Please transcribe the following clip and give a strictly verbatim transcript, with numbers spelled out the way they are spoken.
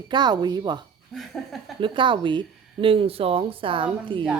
เก้าหวีบ่ หรือเก้าหวีหนึ่งสองสามสี่